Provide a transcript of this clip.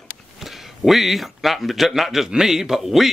We, not just me, but we